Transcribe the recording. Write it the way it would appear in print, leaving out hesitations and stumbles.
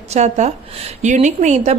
अच्छा था, यूनिक नहीं था।